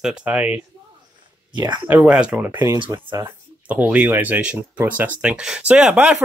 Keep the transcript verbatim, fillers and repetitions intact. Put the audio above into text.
That I, yeah, everyone has their own opinions with uh, the whole legalization process thing. So yeah, bye for.